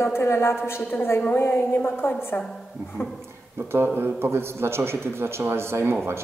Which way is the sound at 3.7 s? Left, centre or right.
Right.